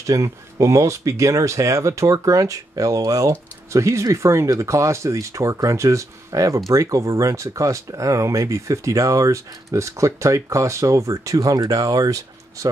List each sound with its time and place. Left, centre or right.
0.0 s speech: right